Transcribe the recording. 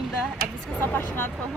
É por isso que eu sou apaixonada por